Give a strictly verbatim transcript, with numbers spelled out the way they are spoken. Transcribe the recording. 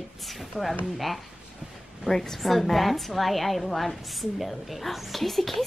It's from math. Breaks from math. So that's why I want snow days. Casey, Casey.